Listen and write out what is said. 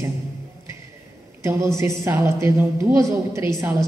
Então, vão ser salas, terão duas ou três salas.